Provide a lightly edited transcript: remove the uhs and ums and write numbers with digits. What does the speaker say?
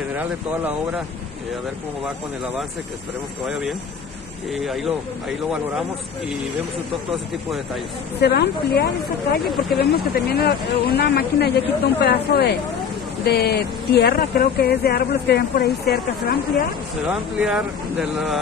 General de toda la obra, a ver cómo va con el avance, que esperemos que vaya bien. Y ahí lo valoramos y vemos todo ese tipo de detalles. ¿Se va a ampliar esa calle? Porque vemos que también una máquina ya quitó un pedazo de tierra, creo que es de árboles que ven por ahí cerca. ¿Se va a ampliar? Se va a ampliar de la